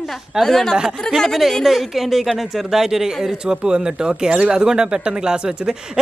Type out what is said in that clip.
അതുകൊണ്ടാ. പിന്നെ എൻ്റെ ഈ കണ്ണ് ചെറുതായിട്ടൊരു ചുവപ്പ് വന്നിട്ടോ. ഓക്കെ, അതുകൊണ്ടാണ് പെട്ടെന്ന് ഗ്ലാസ് വെച്ചത്.